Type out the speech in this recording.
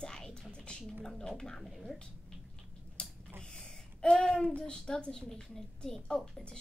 Tijd, want ik zie hoe lang de opname duurt. Dus dat is een beetje het ding. Oh, het is.